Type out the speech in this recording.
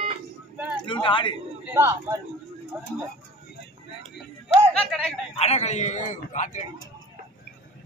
ஆடு.